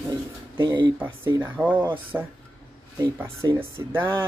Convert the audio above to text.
Tem aí passeio na roça, tem passeio na cidade.